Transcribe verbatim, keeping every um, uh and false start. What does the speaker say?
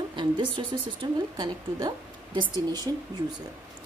and this trusted system will connect to the destination user.